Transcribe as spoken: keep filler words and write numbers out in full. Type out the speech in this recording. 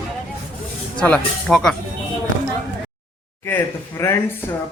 चला, ठोका. ओके, तर फ्रेंड्स.